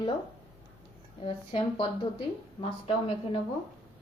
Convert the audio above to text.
এবার সেম পদ্ধতি মাছটাও মেখে নেব।